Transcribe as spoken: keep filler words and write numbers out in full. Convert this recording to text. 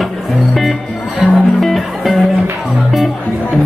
(no speech)